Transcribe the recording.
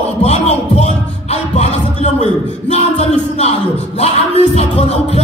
Ibhalwa uPaul, ayibhala setilongweni. Nansi engifunayo la amisa khona.